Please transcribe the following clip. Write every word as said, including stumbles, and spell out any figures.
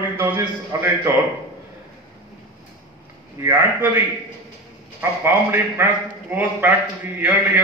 Thousand is already told. The anchoring of palm leaf mask goes back to the earlier.